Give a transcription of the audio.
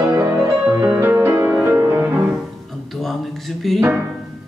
Антуан Экзюпери.